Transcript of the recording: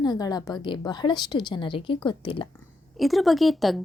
ಬಗ್ಗೆ ಬಹಳಷ್ಟು ಜನರಿಗೆ ಗೊತ್ತಿಲ್ಲ. ಇದ್ರ ಬಗ್ಗೆ.